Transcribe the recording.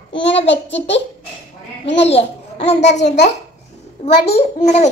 ഇങ്ങനെ വെച്ചിട്ട് പിന്നല്ലേ നമ്മളെന്താ ചെയ്തത്, വടി ഇങ്ങനെ.